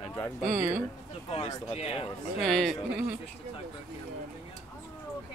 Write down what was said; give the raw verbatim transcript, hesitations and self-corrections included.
I'm driving by Mm. here, and they still had the oil refinery. Right. So.